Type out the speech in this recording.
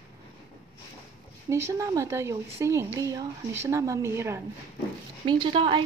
你是那么的有吸引力哦，你是那么迷人，明知道爱。